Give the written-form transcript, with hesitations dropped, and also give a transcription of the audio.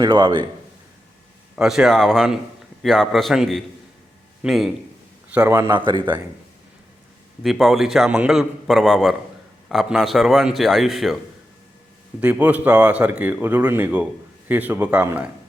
मिळवावे असे आवाहन या प्रसंगी मी सर्वांना करीत आहे. दीपावलीच्या मंगल पर्वावर आपणा सर्वांचे आयुष्य दीपोत्सवासारखे उजळून निघो ही शुभकामना आहे.